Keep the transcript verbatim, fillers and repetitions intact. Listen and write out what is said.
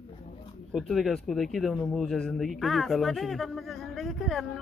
خود تو دیگه از کودکی در اون موجه زندگی کردی و کلان شدی. در زندگی کردم.